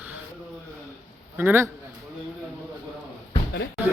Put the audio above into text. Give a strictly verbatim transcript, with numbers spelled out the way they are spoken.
എങ്ങനെ?